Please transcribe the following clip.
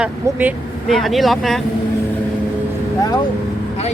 มุกนี้นี่อันนี้ล็อกนะ แล้ว